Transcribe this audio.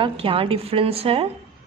क्या डिफरेंस है?